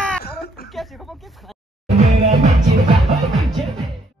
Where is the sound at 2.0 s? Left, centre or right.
Centre.